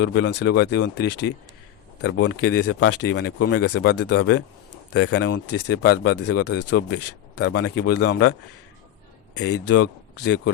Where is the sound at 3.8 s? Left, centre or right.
Left.